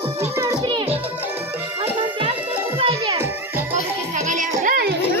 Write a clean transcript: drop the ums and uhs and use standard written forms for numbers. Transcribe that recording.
ನಿನ್ನ ಹೊಡ್ತೀನಿ. ಮತ್ತ್ ನಮ್ ಬ್ಯಾಗ್ ಕೊಡ್ಬಾ ಇಲ್ಲಿ.